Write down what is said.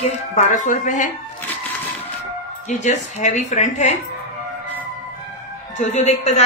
1200 रुपए है। ये just heavy front है। जो जो देखता जा।